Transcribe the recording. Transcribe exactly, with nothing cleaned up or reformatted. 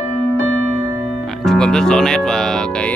Trung âm rất rõ nét và cái.